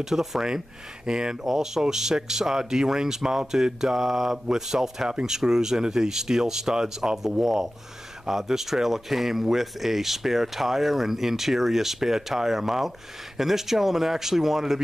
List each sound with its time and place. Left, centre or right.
0.0 s speech: centre